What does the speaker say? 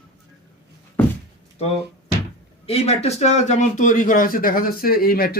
তো এই ম্যাট্রেসটা যেমন তৈরি করা হয়েছে, দেখা যাচ্ছে এই ম্যাট্রেস।